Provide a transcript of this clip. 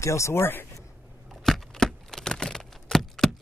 Scales to work.